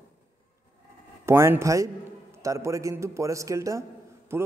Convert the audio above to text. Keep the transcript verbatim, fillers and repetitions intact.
Point five, তারপরে কিন্তু পরের স্কেলটা পুরো।